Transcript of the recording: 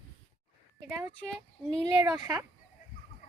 এটা হচ্ছে নীলের রসা।